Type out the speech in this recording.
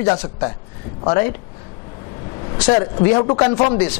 जा सकता है। Alright sir, we have to confirm this.